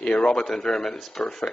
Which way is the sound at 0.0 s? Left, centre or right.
Left.